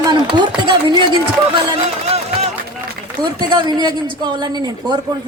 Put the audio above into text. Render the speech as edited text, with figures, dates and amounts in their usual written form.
మనం పూర్తిగా వినియోగించుకోవాలని నేను కోరుకుంటున్నాను.